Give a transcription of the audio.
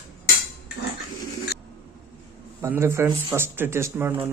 ಬಂದ್ರಿ friends, first taste ಮಾಡಿ ನೋಡೋಣ.